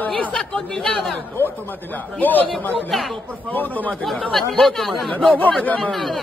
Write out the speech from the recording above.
Esa condenada. Vos tomátela. Hijo de puta. Vos tomátela. Vos tomátela. No, vos me estás mandando.